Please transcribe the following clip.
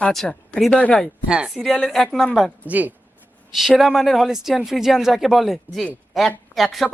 আচ্ছা হৃদয় ভাই, হ্যাঁ। সিরিয়ালের 1 নাম্বার। জি। সেরা মানের হলিস্টিয়ান ফ্রিজিয়ান যাকে বলে। জি, 100।